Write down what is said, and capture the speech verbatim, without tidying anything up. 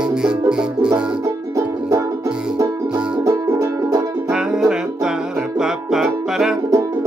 (no speech)